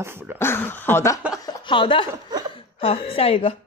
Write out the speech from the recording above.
扶着。好的，好的，好，下一个。